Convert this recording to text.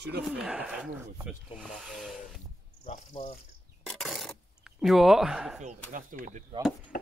Should have filled it in when we first done that raft mark. You what? Should have filled it in after we did raft.